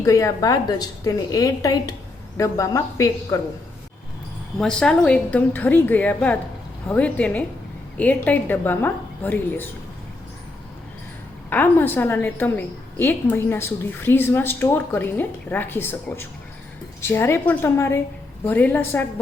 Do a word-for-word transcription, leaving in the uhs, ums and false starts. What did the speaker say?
ગયા બાદ જ તેને એરટાઇટ ડબ્બામાં પેક કરવો. મસાલો એકદમ ઠરી ગયા બાદ હવે તેને એરટાઇટ ડબ્બામાં ભરી લેશું. આ મસાલાને તમે એક મહિના સુધી ફ્રીઝમાં સ્ટોર કરીને રાખી શકો છો. જ્યારે પણ તમારે ભરેલા શાક.